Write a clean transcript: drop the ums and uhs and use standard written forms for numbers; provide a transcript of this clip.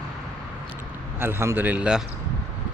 আলহামদুলিল্লাহ।